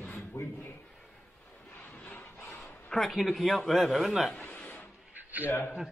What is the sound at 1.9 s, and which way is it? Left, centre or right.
Vehicle, left.